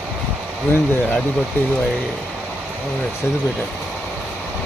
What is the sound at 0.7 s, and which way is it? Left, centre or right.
Speech, left.